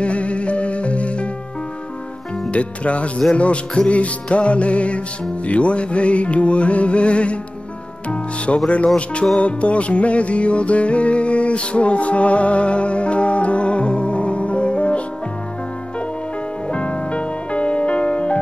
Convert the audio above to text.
Detrás de los cristales llueve y llueve sobre los chopos medio deshojados.